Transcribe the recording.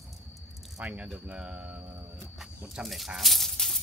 Hoành là được 108.